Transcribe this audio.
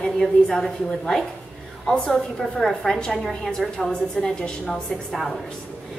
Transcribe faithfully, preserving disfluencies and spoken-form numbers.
Any of these out if you would like. Also, if you prefer a French on your hands or toes, it's an additional six dollars.